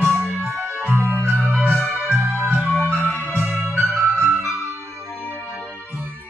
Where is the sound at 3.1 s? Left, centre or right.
Right.